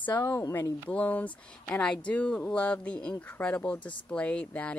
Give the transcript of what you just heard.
So many blooms, and I do love the incredible display that